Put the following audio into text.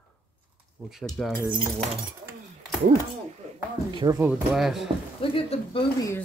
We'll check that out here in a little while. Ooh, careful of the glass. Look at the boobies.